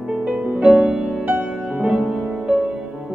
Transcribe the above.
(no speech)